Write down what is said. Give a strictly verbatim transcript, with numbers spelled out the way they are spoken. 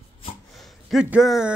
Good girl.